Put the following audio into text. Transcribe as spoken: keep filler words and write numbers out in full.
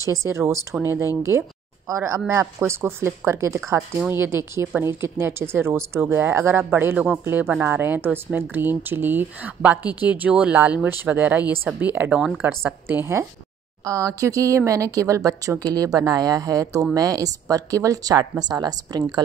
अच्छे से रोस्ट होने देंगे। और अब मैं आपको इसको फ्लिप करके दिखाती हूँ। ये देखिए पनीर कितने अच्छे से रोस्ट हो गया है। अगर आप बड़े लोगों के लिए बना रहे हैं तो इसमें ग्रीन चिली, बाकी के जो लाल मिर्च वगैरह ये सब भी ऐड ऑन कर सकते हैं। आ, क्योंकि ये मैंने केवल बच्चों के लिए बनाया है तो मैं इस पर केवल चाट मसाला स्प्रिंकल।